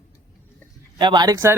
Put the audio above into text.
या बारीक सारीक.